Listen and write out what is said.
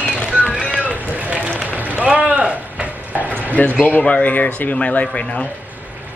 This boba bar right here is saving my life right now.